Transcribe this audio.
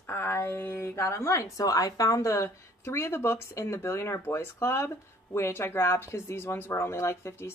I got online. So I found the three of the books in the Billionaire Boys Club, which I grabbed because these ones were only like 50